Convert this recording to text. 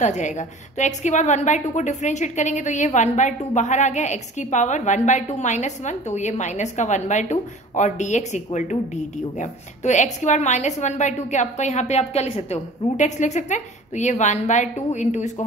जाएगा। तो x की पावर 1/2 को डिफ्रेंशिएट करेंगे तो ये 1/2 बाहर आ गया, x की पावर 1/2 माइनस 1 तो ये माइनस का 1/2 और dx equal to dt हो गया। तो x की पावर माइनस 1/2 के आपका यहाँ पे आप क्या लिख सकते हो, रूट x लिख सकते हैं। तो ये 1/2 इंटू इसको।